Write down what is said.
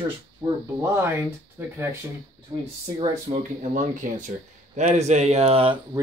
Were blind to the connection between cigarette smoking and lung cancer. That is a